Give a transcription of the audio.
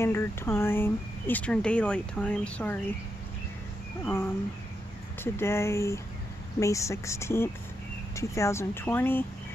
Standard Time, Eastern Daylight Time, sorry. Today, May 16th, 2020.